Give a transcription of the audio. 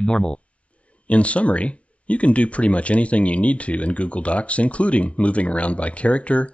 Normal. In summary, you can do pretty much anything you need to in Google Docs, including moving around by character,